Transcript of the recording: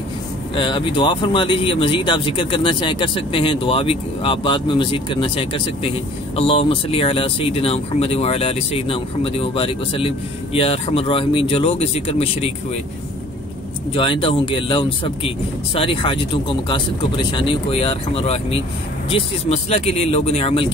अभी दुआ फरमा लीजिए, मज़ीद आप जिक्र करना चाहें कर सकते हैं, दुआ भी आप बाद में मज़ीद करना चाहें कर सकते हैं। अल्लाहुम्मा सल्ली अला सय्यिदिना मुहम्मद व अला आलि सय्यिदिना मुहम्मद व बारिक वसल्लम। या अरहमर राहिमीन, जो लोग इस ज़िक्र में शरीक हुए, जो आइंदा होंगे, अल्लाह उन सब की सारी हाजतों को, मकासद को, परेशानियों को या अरहमर राहिमीन, जिस जिस मसला के लिए लोगों ने अमल।